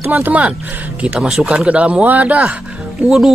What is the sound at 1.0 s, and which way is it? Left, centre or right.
Speech, centre.